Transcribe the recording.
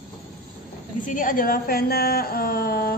Di sini adalah vena.